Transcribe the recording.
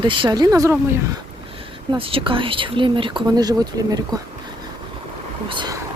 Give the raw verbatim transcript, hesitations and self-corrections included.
Де ще Аліна з Ромою нас чекають в Лімеріку, вони живуть в Лімеріку. Ось.